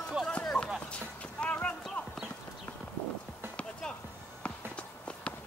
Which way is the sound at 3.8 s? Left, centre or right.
Centre.